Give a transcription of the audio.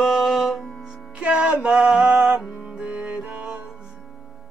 Commanded us.